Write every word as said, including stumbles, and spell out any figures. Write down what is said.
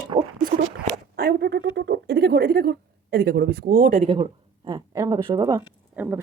ওঠ বিস্কুট, ওঠ, আয়, ওঠ ওঠ ওঠ ওঠ, ওঠ, এদিকে ঘোর, এদিকে ঘোর, এদিকে ঘোরো বিস্কুট, এদিকে ঘোরো। হ্যাঁ, এরমভাবে শোয় বাবা, এরমভাবে।